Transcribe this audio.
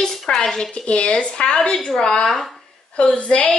Today's project is how to draw Jose